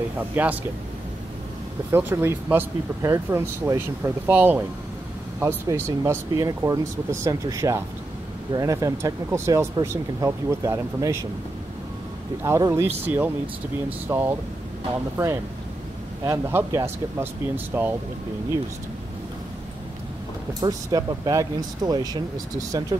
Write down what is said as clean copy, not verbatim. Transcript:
Hub gasket. The filter leaf must be prepared for installation per the following. Hub spacing must be in accordance with the center shaft. Your NFM technical salesperson can help you with that information. The outer leaf seal needs to be installed on the frame, and the hub gasket must be installed if being used. The first step of bag installation is to center